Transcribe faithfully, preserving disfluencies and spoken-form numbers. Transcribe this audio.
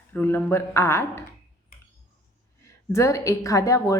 Rule number आठ, जर एखाद्या.